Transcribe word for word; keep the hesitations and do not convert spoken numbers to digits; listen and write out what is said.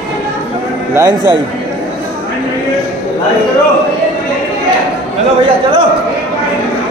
Line से आइए, line करो। चलो भैया चलो।